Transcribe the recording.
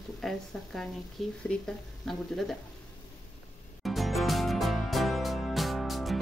Essa carne aqui frita na gordura dela.